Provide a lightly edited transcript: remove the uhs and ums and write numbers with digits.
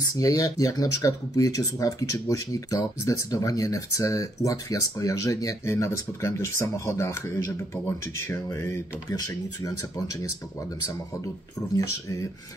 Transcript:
Istnieje. Jak na przykład kupujecie słuchawki czy głośnik, to zdecydowanie NFC ułatwia skojarzenie. Nawet spotkałem też w samochodach, żeby połączyć się, to pierwsze inicjujące połączenie z pokładem samochodu również.